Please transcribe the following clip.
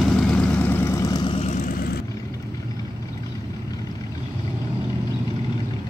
(no speech)